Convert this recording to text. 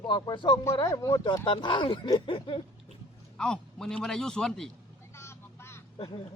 ออกไปส่งมาได้หมูจอดตันทางอยู่นี่ เอ้ามื้อนี้บ่ได้อยู่สวนติ